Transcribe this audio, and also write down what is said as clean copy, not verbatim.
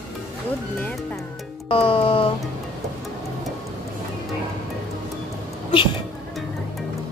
Good neta. Oh.